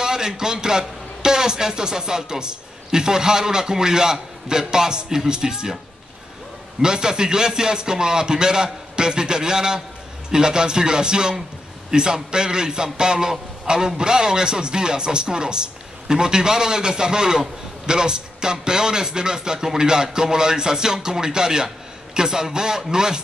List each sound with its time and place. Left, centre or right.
0.0 s a man's voice: centre
6.8 s a man's voice: centre